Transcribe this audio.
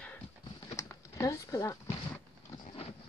Let's put that.